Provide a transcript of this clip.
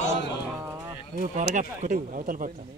నువ్వు త్వరగా కొట్టు అవతల పక్క.